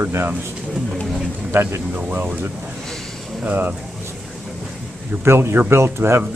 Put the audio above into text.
Downs, and that didn't go well. Is it? You're built to have.